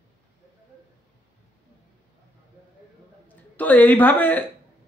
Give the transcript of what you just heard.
তো এইভাবে।